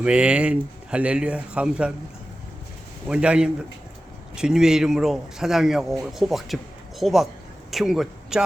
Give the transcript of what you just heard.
아멘. 할렐루야. 감사합니다. 원장님, 주님의 이름으로 사장님하고 호박 키운 거 쫙.